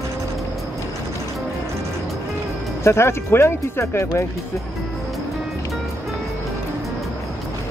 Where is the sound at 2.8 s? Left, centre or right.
Left.